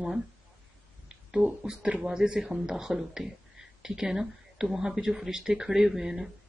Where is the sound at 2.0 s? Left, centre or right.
Centre.